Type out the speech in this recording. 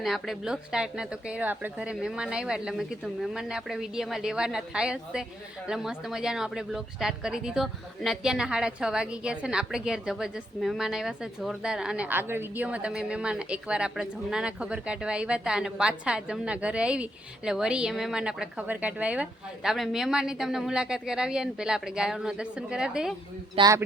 અને આપણે blog start ના તો કર્યો, આપણે ઘરે મહેમાન આવ્યા એટલે મેં કીધું મહેમાનને આપણે વિડીયોમાં લેવાના થાય હશે, એટલે મસ્ત મજાનો આપણે બ્લોગ સ્ટાર્ટ કરી દીધો. અને અત્યારના 6:30 વાગી ગયા છે ને આપણે ઘેર જબરજસ્ત મહેમાન આવ્યા છે જોરદાર. અને આગળ વિડીયોમાં તમે મહેમાન એકવાર આપણે જમનાના ખબર કાઢવા આવ્યા હતા અને પાછા જમના ઘરે આવી એટલે વળી એ મહેમાન આપણે ખબર કાઢવા આવ્યા. તો આપણે મહેમાનની તમને મુલાકાત કરાવીએ અને પહેલાં આપણે ગાયોના દર્શન કરાવી દઈએ. તો આપણે.